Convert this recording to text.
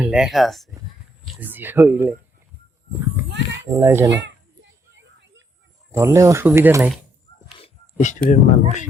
লেখা আছে জিরো ইলে, আল্লাহ জানে। ধরলে অসুবিধা নাই, স্টুডেন্ট মানুষ।